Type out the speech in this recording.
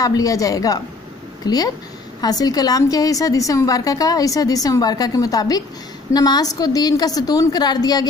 लिया जाएगा। क्लियर? हासिल कलाम क्या है इस हदीस मुबारक का? इस हदीस मुबारक के मुताबिक नमाज को दीन का सतून करार दिया गया।